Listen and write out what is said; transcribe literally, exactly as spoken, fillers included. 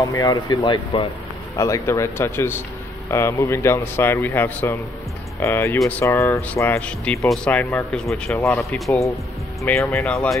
Call me out if you like, but I like the red touches. Uh, moving down the side, we have some uh, U S R slash Depot side markers, which a lot of people may or may not like.